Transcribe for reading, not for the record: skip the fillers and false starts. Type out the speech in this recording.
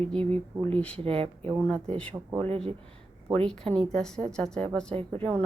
DB, police, RAB ওনাদের সকলের পরীক্ষা নিতেছে, যাচাই বাছাই করে।